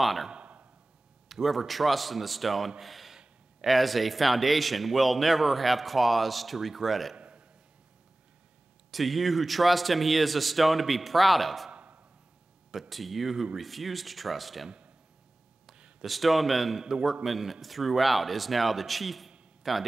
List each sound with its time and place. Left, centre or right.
0.0 s a man's voice: centre
0.3 s a sound: right
1.3 s speech: centre
7.2 s a sound: right
8.9 s speech: centre
12.9 s speech: centre
16.0 s speech: centre